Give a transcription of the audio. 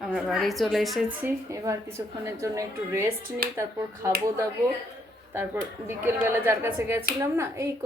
আমরা বাড়ি চলে এসেছি। এবার কিছুক্ষণের জন্য একটু রেস্ট নিই, তারপর খাবো দাবো। তারপর বিকেলবেলা যার কাছে গেছিলাম না, এই।